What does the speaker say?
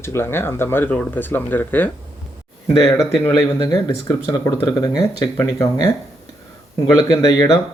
வச்சுக்கலாங்க. அந்த மாதிரி ரோடு பேஸில் அமைஞ்சிருக்கு. இந்த இடத்தின் விலை வந்துங்க டிஸ்கிரிப்ஷனில் கொடுத்துருக்குதுங்க, செக் பண்ணிக்கோங்க. உங்களுக்கு இந்த இடம்